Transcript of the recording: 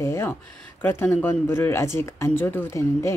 그렇다는 건 물을 아직 안 줘도 되는데.